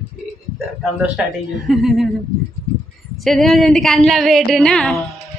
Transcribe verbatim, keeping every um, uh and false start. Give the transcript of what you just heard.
କାନ୍ଦ ଷ୍ଟାର୍ଟ ହେଇଯିବ। ସେଦିନ ଯେମିତି କାନ୍ଦିଲା ବେଡ୍ରେ ନା।